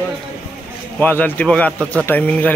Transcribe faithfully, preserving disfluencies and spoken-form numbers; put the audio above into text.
वाजायला ती बघा, आताचा टायमिंग झाला.